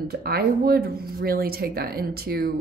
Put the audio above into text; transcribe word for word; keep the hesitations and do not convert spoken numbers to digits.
I would really take that into